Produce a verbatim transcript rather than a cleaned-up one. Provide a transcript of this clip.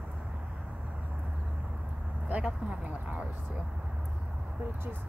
I feel like that's been happening with ours too. But it just.